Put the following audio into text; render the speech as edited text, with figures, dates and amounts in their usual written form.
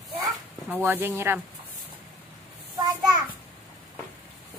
Mau aja yang nyiram. Pada.